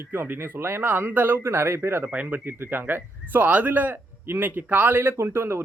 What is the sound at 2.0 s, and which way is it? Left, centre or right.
A man's voice, centre.